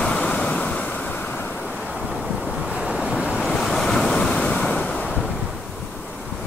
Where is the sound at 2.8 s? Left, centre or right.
Centre.